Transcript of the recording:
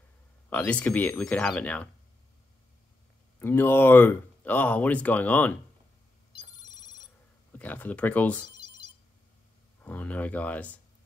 Oh, this could be it. We could have it now. No. Oh, what is going on? Look out for the prickles. Oh, no, guys.